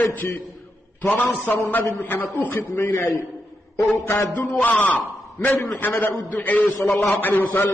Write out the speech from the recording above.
10 sano Nabi Maxamed u khidmaynaayey oo uu qaadun u ahaa. Nebi Maxameda u duceeyey sala Allahu calayh wasalam.